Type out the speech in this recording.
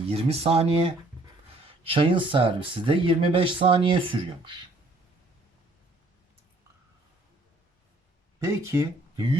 20 saniye. Çayın servisi de 25 saniye sürüyormuş. Peki.